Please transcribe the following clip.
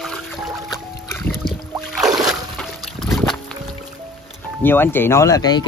Nhiều anh chị nói là cái